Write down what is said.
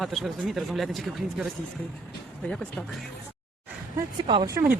ж ви розумієте, розмовляють не тільки українською, російською. То якось так. Цікаво, що мені.